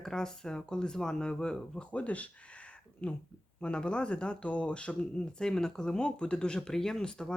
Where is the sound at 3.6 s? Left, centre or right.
Left.